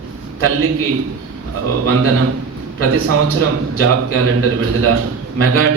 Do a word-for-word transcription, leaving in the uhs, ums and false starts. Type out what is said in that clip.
తల్లికి ఆ, వందనం, ప్రతి సంవత్సరం జాబ్ క్యాలెండర్ విడుదల, మెగా.